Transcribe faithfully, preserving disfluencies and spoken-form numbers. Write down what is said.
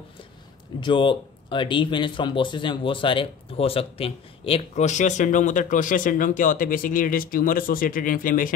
जो deep venous thrombosis हैं वो सारे हो सकते हैं। एक ट्रोशियो सिंड्रोम होता है। ट्रोशियो सिंड्रोम क्या होता है? Basically it is tumor associated inflammation।